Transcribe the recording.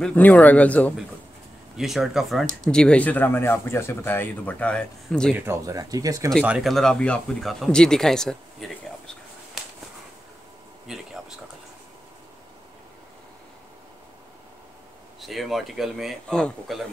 New arrivals हो। बिल्कुल। ये शर्ट का फ्रंट जी भाई। इसी तरह मैंने आपको जैसे बताया, ये दुपट्टा है जी, ये ट्राउजर है, ठीक है। इसके मैं सारे कलर अभी आपको दिखाता हूँ। जी दिखाएं सर। ये देखिए आप इसका, ये देखिए आप इसका colour, same article में आपको कलर।